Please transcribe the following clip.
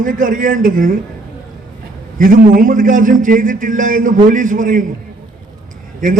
ഞങ്ങൾക്കറിയേണ്ടത് ഇത് മുഹമ്മദ് കാസിം ചെയ്തിട്ടില്ല എന്ന് പോലീസ് പറയുന്നു. എന്താ?